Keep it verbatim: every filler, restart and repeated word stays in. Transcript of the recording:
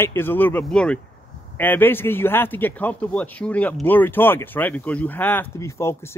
Is a little bit blurry. And basically you have to get comfortable at shooting at blurry targets, right? Because you have to be focusing.